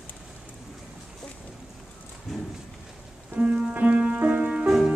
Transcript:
(no speech)